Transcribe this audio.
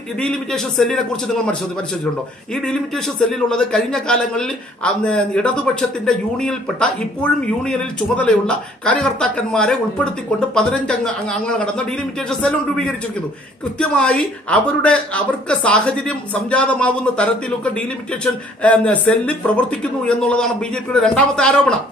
Delimitation സെല്ലിനെ കുറിച്ച് നിങ്ങൾ പരിശോധിച്ചിട്ടുണ്ടോ? ഈ ഡീലിമിറ്റേഷൻ സെല്ലിലുള്ളത് കഴിഞ്ഞ കാലങ്ങളിൽ ഇടതുപക്ഷത്തിന്റെ യൂണിയനിൽപ്പെട്ട, ഇപ്പോഴും യൂണിയനിൽ ചുമതലയുള്ള കാര്യകർത്താക്കന്മാരെ ഉൾപ്പെടുത്തിക്കൊണ്ട് 15 അംഗങ്ങൾ കടന്ന ഡീലിമിറ്റേഷൻ സെല്ലും രൂപീകരിച്ചിരിക്കുന്നു. കൃത്യമായി അവർക്ക് സാഹചര്യം സംജാതമാവുന്ന തരത്തിലൊക്കെ ഡീലിമിറ്റേഷൻ സെല്ല് പ്രവർത്തിക്കുന്നു എന്നുള്ളതാണ് BJPയുടെ രണ്ടാമത്തെ ആരോപണം.